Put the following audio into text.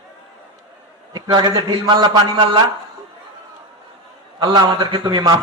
একটু আগে যে ঢিল মারলা, পানি মারলা, আল্লাহ আমাদেরকে তুমি মাফ।